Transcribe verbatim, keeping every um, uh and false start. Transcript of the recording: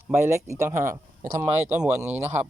ใบเล็กอีกต่างหากแต่ทำไมต้นบวชนี้นะครับ